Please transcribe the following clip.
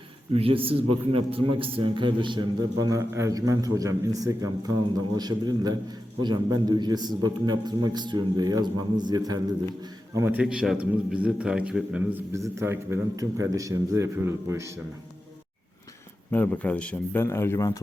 Ücretsiz bakım yaptırmak isteyen kardeşlerim de bana Ercüment Hocam Instagram kanalından ulaşabilirler. Hocam ben de ücretsiz bakım yaptırmak istiyorum diye yazmanız yeterlidir. Ama tek şartımız bizi takip etmeniz. Bizi takip eden tüm kardeşlerimize yapıyoruz bu işlemi. Merhaba kardeşlerim, ben Ercüment.